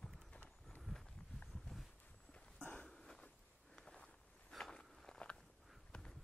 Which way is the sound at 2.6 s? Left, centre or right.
Left.